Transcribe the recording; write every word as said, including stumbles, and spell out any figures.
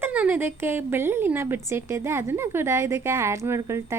ನಾನು ಇದಕ್ಕೆ ಬೆಳ್ಳುಳ್ಳಿನ ಬಿಡಿಸಿಟ್ಟಿದ್ದೆ, ಅದನ್ನು ಕೂಡ ಇದಕ್ಕೆ ಆ್ಯಡ್ ಮಾಡ್ಕೊಳ್ತಾ.